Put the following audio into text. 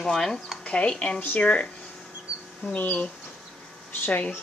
One, okay, and here, let me show you.